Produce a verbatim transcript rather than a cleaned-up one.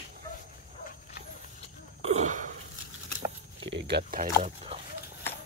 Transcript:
Okay, it got tied up.